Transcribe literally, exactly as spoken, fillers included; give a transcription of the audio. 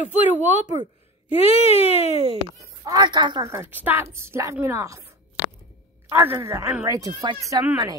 For the Whopper. Yeah! Stop slacking off. I'm ready to fight some money.